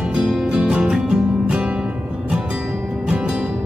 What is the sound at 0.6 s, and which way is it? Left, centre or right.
Music, centre.